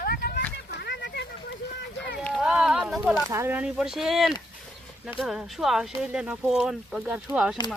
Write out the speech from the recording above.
સાર વેણી પડશે ને, નકર શું આવશે? એટલે નફો ને પગાર શું આવશે?